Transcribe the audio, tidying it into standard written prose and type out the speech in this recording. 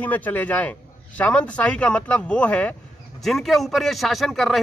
में चले जाएं। सामंतशाही का मतलब वो है जिनके ऊपर ये शासन कर रहे।